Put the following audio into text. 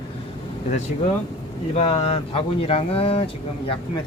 그래서 지금 일반 바구니랑은 지금 약품에.